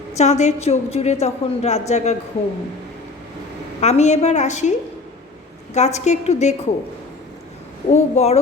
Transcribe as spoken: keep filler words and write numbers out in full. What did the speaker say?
চাঁদের চোখ জুড়ে তখন রাত জাগা ঘুম। আমি এবার আসি, গাছকে একটু দেখো। ও বড়।